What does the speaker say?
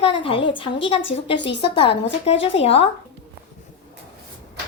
달리 장기간 지속될 수 있었다라는 거 체크해주세요.